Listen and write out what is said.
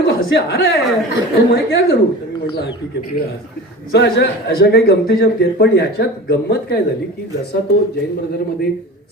को हंसी आ रहा है, तो मैं क्या करू? तर मी म्हटलं, हा ठीक आहे, फिर हस. सो अशा अशा काही गमती जमती आहेत. पण याच्यात गंमत काय झाली की जसा तो जैन ब्रदरमध्ये.